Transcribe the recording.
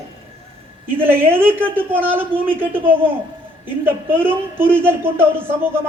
இதுல எது கெட்டு போனாலும் பூமி கெட்டு போகும். இந்த பெரும் புரிதல் கொண்ட ஒரு சமூகம்.